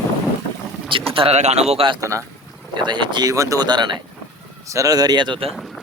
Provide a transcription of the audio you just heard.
चित्तथरारक अनुभव काय असतो ना, त्याचं हे जिवंत उदाहरण आहे. सरळ घरी यायचं होतं.